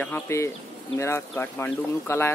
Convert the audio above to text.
यहाँ पे मेरा काठमांडू में कल आया।